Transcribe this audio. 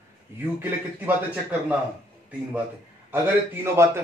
You के लिए कितनी बातें चेक करना? तीन बातें। अगर ये तीनों बातें।